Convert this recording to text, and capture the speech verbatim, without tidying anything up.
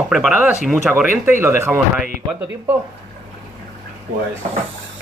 Preparadas y mucha corriente y lo dejamos ahí. ¿Cuánto tiempo? Pues.